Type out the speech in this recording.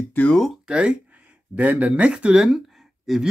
2, okay? Then the next student, if you